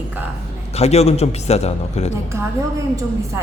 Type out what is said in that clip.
네. 가격은 좀 비싸잖아, 그래도. 네, 가격은 좀 비싸요.